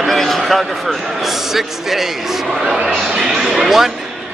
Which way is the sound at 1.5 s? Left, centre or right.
Centre.